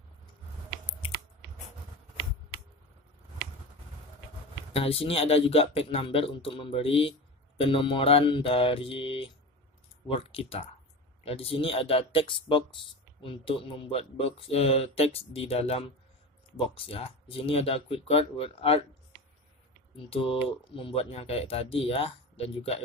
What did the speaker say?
Nah, di sini ada juga page number untuk memberi penomoran dari Word kita. Nah, di sini ada text box untuk membuat box teks di dalam box ya. Di sini ada quick card, word art untuk membuatnya kayak tadi ya, dan juga.